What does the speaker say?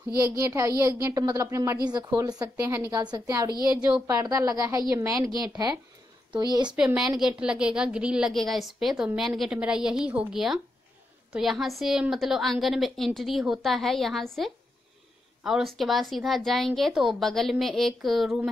ये गेट है, ये गेट मतलब अपनी मर्जी से खोल सकते हैं, निकाल सकते हैं। और ये जो पर्दा लगा है ये मेन गेट है, तो ये इस पे मेन गेट लगेगा, ग्रिल लगेगा इस पे। तो मेन गेट मेरा यही हो गया। तो यहाँ से मतलब आंगन में एंट्री होता है यहाँ से, और उसके बाद सीधा जाएंगे तो बगल में एक रूम।